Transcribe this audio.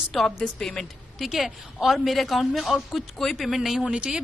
Stop this payment, ठीक है। और मेरे अकाउंट में और कुछ कोई पेमेंट नहीं होनी चाहिए।